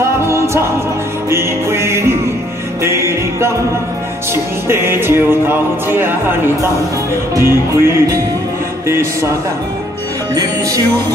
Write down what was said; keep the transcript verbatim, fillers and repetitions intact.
苍，离开你第二天，心底石头这呢重。离开你第三天，忍受。